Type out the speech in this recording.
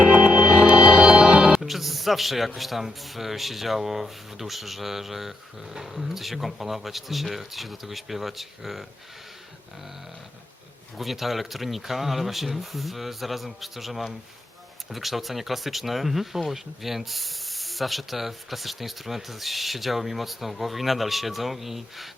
Znaczy zawsze jakoś tam siedziało w duszy, że chce się komponować, chce się do tego śpiewać. Głównie ta elektronika, ale właśnie zarazem przez to, że mam wykształcenie klasyczne, No właśnie. więc zawsze te klasyczne instrumenty siedziały mi mocno w głowie i nadal siedzą i